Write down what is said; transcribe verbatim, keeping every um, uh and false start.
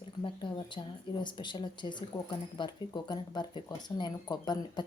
Welcome back to our channel. ఈరోజు special వచ్చేసి coconut barfi. Coconut barfi కోసం నేను కొబ్బరిని.